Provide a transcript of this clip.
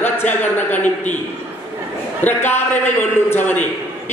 रक्षा गर्नका निम्ति र काभ्रेमै भन्नुहुन्छ भने।